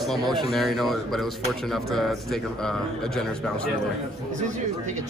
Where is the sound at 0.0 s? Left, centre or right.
Centre.